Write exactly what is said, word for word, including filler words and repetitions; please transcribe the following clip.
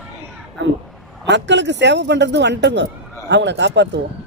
ஆமாம், மக்களுக்கு சேவை பண்ணுறது வந்துட்டோங்க, அவங்கள காப்பாற்றுவோம்.